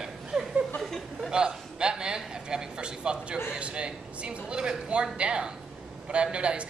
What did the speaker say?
Batman, after having freshly fought the Joker yesterday, seems a little bit worn down, but I have no doubt he's